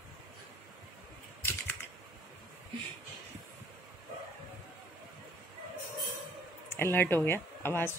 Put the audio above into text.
Alert हो गया आवाज।